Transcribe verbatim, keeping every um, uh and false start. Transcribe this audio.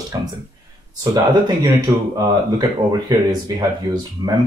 Comes in. So the other thing you need to uh, look at over here is we have used mem.